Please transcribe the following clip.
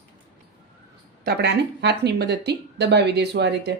તો આપણે આને હાથની મદદથી દબાવી દઈશું આ રીતે.